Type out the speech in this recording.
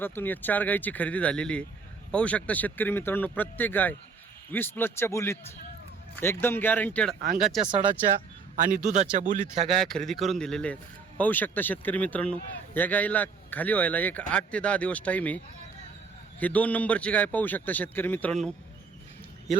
बाजारातून या चार गायची खरेदी झालेली आहे. पाहू शकता शेतकरी मित्रांनो, प्रत्येक गाय 20 प्लसच्या बोलीत, एकदम गॅरंटेड अंगाच्या, सडाच्या आणि दुधाच्या बोलीत ह्या गाया खरेदी करून दिलेल्या आहेत. पाहू शकता शेतकरी मित्रांनो, या गायीला खाली व्हायला एक 8 ते 10 दिवस टाईम आहे. ही 2 नंबरची गाय पाहू शकता शेतकरी मित्रांनो. हिला.